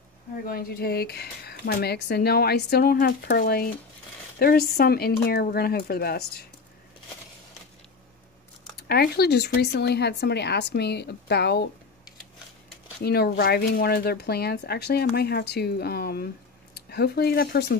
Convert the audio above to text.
We're going to take my mix, and no, I still don't have perlite. There is some in here. We're going to hope for the best. I actually just recently had somebody ask me about, you know, reviving one of their plants. Actually, I might have to, hopefully that person